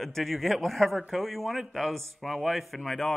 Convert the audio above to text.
Did you get whatever coat you wanted? That was my wife and my dog.